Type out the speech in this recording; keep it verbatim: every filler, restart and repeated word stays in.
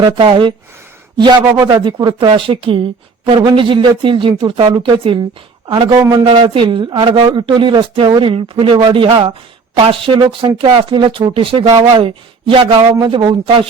करत आहे. याबाबत अधिक वृत्त असे की, परभणी जिल्ह्यातील जिंतूर तालुक्यातील आडगाव मंडळातील आडगाव इटोली रस्त्यावरील फुलेवाडी हा पाचशे लोकसंख्या असलेला छोटेसे गाव आहे. या गावामध्ये बहुतांश.